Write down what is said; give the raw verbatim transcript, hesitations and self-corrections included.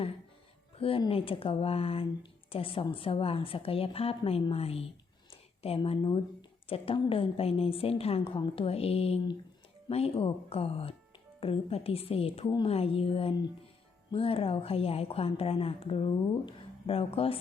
เพื่อนในจักรวาลจะส่องสว่างศักยภาพใหม่ๆ แต่มนุษย์จะต้องเดินไปในเส้นทางของตัวเอง ไม่โอบกอดหรือปฏิเสธผู้มาเยือน เมื่อเราขยายความตระหนักรู้ เราก็